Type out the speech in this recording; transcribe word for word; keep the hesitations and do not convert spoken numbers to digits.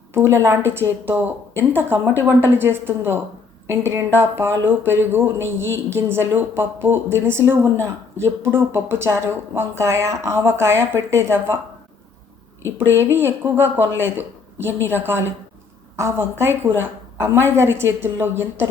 పూలలాంటి చేత్తో ఎంత కమ్మటి వంటలు చేస్తుందో. ఇంటి నిండా పాలు, పెరుగు, నెయ్యి, గింజలు, పప్పు దినుసులు ఉన్న ఎప్పుడూ పప్పుచారు, వంకాయ, ఆవకాయ పెట్టేదవ్వ. ఇప్పుడు ఏవీ ఎక్కువగా కొనలేదు. ఎన్ని రకాలు! ఆ వంకాయ కూర అమ్మాయి గారి చేతుల్లో ఎంత.